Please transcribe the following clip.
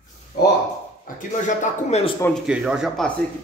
Ó, aqui nós já tá comendo os pão de queijo. Ó, já passei aqui.